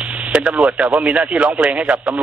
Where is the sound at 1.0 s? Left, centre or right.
Centre.